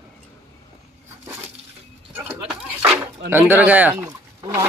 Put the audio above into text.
अंदर गया.